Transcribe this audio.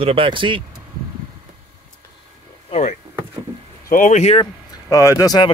To the back seat. All right. So over here, it does have a